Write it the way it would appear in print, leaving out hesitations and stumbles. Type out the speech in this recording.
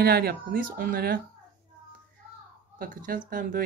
Neler yapmalıyız onlara bakacağız. Ben böyle.